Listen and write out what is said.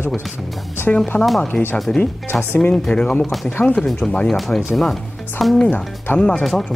가지고 있었습니다. 최근 파나마 게이샤들이 자스민, 베르가못 같은 향들은 좀 많이 나타내지만 산미나 단맛에서 좀